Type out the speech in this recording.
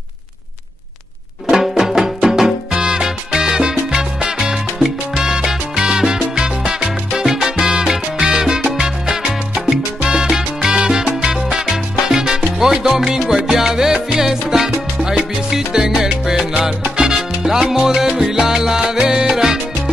Hoy domingo es día de fiesta, hay visita en el penal. La modelo y la ladera.